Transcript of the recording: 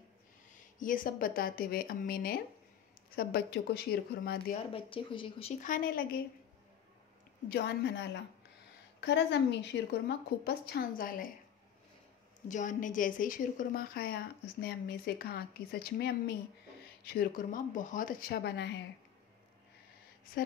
ये सब बताते हुए अम्मी ने सब बच्चों को शीरखुरमा दिया और बच्चे खुशी खुशी खाने लगे। जॉन म्हणाला, खरंच अम्मी, शीरखुरमा खूपच छान झालाय। जॉन ने जैसे ही शीरखुरमा खाया, उसने अम्मी से कहा कि सच में अम्मी, शीरखुरमा बहुत अच्छा बना है।